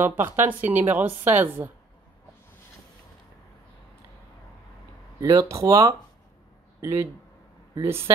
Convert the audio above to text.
Partant, c'est numéro 16. Le 3, le 5.